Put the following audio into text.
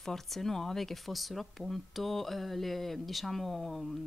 Forze nuove che fossero appunto diciamo,